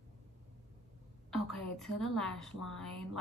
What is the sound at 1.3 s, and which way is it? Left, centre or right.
A woman's voice, centre.